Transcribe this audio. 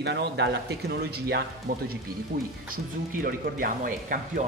Dalla tecnologia MotoGP, di cui Suzuki, lo ricordiamo, è campione.